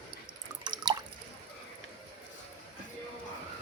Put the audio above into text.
(no speech)